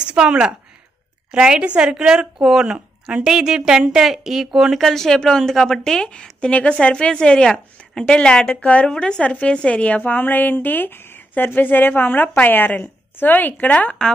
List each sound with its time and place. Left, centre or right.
0.0 s a woman's voice: centre
4.7 s a woman's voice: centre; by 8.8 s left
8.8 s a woman's voice: centre; by 13.9 s left